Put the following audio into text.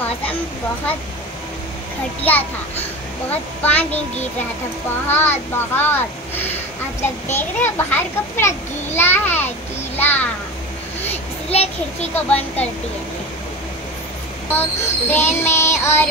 मौसम बहुत घटिया था, बहुत पानी गिर रहा था, बहुत बहुत। आप लोग देख रहे हो बाहर का पूरा गीला है, गीला, इसलिए खिड़की को बंद कर दिए थे। तो ट्रेन में और।